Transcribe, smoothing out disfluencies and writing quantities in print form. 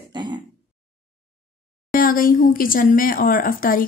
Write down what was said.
हैं। मैं आ गई हूँ किचन में और अफ्तारी।